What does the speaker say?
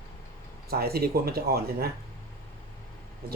สายซิลิโคนมันจะอ่อนเห็นไหม